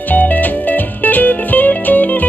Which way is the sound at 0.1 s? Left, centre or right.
Left.